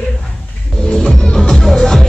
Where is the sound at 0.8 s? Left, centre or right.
Left.